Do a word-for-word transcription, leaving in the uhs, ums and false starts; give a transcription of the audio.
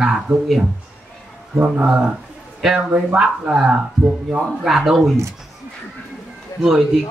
Gà công nghiệp. Còn uh, em với bác là thuộc nhóm gà đồi. Người thì.